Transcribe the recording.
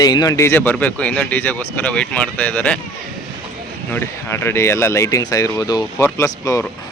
ಇನ್ನೊಂದು ಡಿಜೆ ಬರಬೇಕು, ಇನ್ನೊಂದು ಡಿಜೆಗೋಸ್ಕರ ವೆಯ್ಟ್ ಮಾಡ್ತಾ ಇದ್ದಾರೆ. ನೋಡಿ, ಆಲ್ರೆಡಿ ಎಲ್ಲ ಲೈಟಿಂಗ್ಸ್ ಆಗಿರ್ಬೋದು, 4+ ಫ್ಲೋರ್.